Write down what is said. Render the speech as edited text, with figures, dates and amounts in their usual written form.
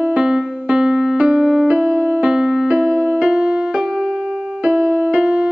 (no speech)